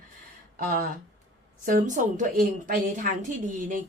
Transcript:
เสริมส่งตัวเองไปในทางที่ดีใน